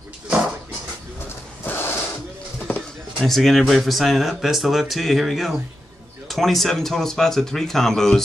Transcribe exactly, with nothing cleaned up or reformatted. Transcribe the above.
Thanks again, everybody, for signing up. Best of luck to you. Here we go. twenty-seven total spots with three combos.